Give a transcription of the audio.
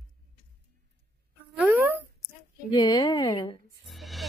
Yes.